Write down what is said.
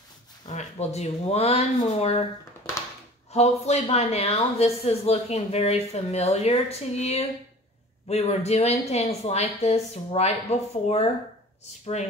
All right, we'll do one more. Hopefully by now this is looking very familiar to you. We were doing things like this right before spring.